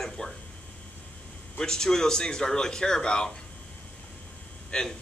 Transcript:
Important? Which two of those things do I really care about? And